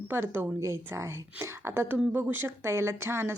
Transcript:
परतवून घ्यायचं आहे. आता तुम्ही बघू शकता याला छान.